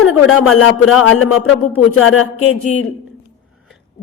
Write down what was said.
Gowda Mallapura, Allama Prabhu Pujar, KG.